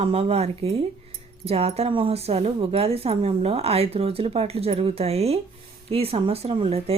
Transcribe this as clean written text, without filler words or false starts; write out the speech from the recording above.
అమ్మవారికి జాతర మహోత్సవాలు ఉగాది సమయంలో 5 రోజుల పాటు జరుగుతాయి. ఈ సంవత్సరంలో అయితే.